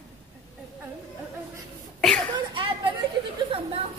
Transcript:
I go to add better because I'm mouth.